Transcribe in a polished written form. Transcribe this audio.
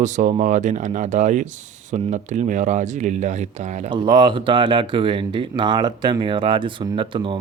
സൗമഗദിൻ അൻ അദായി സുന്നത്തിൽ മിഅ്റാജ് ലില്ലാഹി തആല. അള്ളാഹു താലാക്ക് വേണ്ടി നാളത്തെ മിഅ്റാജ് സുന്നത്ത്.